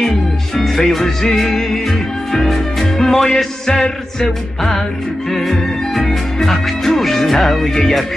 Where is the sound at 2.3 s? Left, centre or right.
Centre.